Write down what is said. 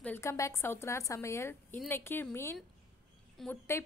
Welcome back சவுத்நார் சமையல். இன்றைக்கி மீன் முட்டை.